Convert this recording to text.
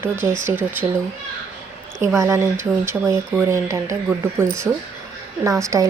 జయశ్రీ రుచులు. ఇవాళ నేను చూపించబోయే కూర ఏంటంటే గుడ్డు పులుసు. నా స్టైల్.